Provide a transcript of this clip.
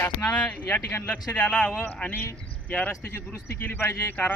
शासनानं या ठिकाणी लक्ष द्यायला हवं आणि या रस्त्याची दुरुस्ती केली पाहिजे, कारण.